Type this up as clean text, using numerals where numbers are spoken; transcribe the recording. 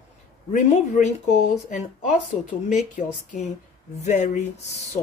remove wrinkles, and also to make your skin very soft.